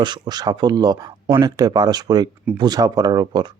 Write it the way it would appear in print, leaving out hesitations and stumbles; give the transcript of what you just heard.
ও সাফল্য অনেকটাই পারস্পরিক বোঝাপড়ার উপর।